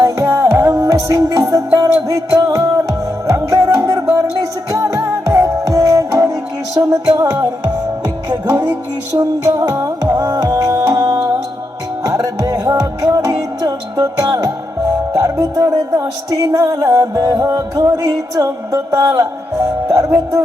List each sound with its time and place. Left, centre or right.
0.0 s music: right